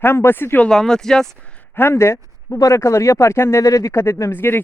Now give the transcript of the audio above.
Hem basit yolla anlatacağız hem de bu barakaları yaparken nelere dikkat etmemiz gerektiğini.